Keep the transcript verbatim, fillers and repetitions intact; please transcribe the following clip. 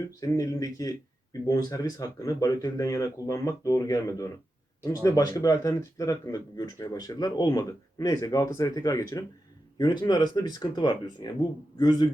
Senin elindeki bir bonservis hakkını Balotelli'den yana kullanmak doğru gelmedi ona. Onun için de başka bir alternatifler hakkında görüşmeye başladılar. Olmadı. Neyse, Galatasaray'a tekrar geçelim. Yönetimle arasında bir sıkıntı var diyorsun. Yani bu gözle